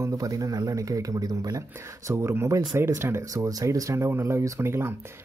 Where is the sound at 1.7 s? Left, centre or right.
Right.